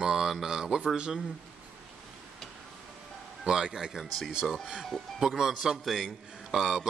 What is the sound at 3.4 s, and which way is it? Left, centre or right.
Speech, centre.